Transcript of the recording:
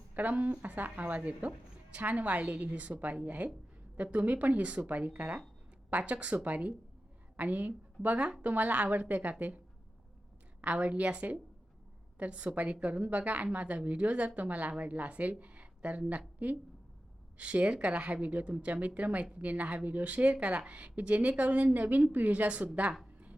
कडम असा आवाज येतो. छान वाळलेली ही सुपारी आहे. तर तुम्ही पण ही सुपारी करा, पाचक सुपारी, आणि बघा तुम्हाला आवडते का ते. आवडली असेल तर सुपारी करून बघा आणि माझा व्हिडिओ जर तुम्हाला आवडला असेल तर नक्की शेअर करा हा व्हिडिओ, तुमच्या मित्रमैत्रिणींना हा व्हिडिओ शेअर करा की जेणेकरून नवीन पिढीलासुद्धा.